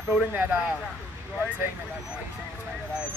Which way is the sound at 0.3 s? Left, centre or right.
Right.